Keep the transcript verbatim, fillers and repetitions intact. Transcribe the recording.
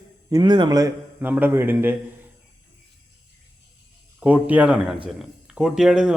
ഇന്ന് നമ്മൾ നമ്മുടെ വീടിന്റെ കോട്ടിയാടാണ് കാണിച്ചു തരുന്നത്. കോട്ടിയാട് എന്ന്.